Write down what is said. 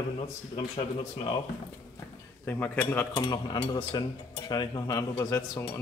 Benutzt. Die Bremsscheibe benutzen wir auch. Ich denke mal, Kettenrad kommt noch ein anderes hin. Wahrscheinlich noch eine andere Übersetzung.